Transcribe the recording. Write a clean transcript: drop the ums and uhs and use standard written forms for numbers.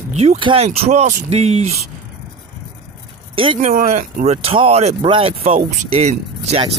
You can't trust these ignorant, retarded black folks in Jackson.